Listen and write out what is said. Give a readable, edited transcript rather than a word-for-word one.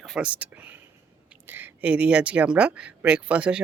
Breakfast এই দিয়ে আজকে আমরা ব্রেকফাস্টের।